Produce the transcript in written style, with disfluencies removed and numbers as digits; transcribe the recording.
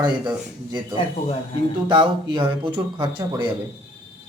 যেত যেত। এক প্রকার, হ্যাঁ। কিন্তু তাও কি হবে, প্রচুর খরচা পড়ে যাবে।